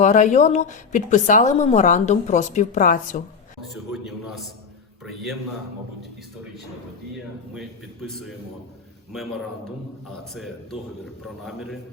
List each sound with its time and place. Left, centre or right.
0.0 s a woman's voice: left
3.9 s a man's voice: centre
7.5 s a man's voice: centre
10.3 s a man's voice: centre